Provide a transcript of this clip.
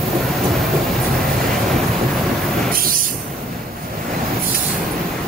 (no speech)